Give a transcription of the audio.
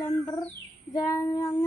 ജനങ്ങൾ.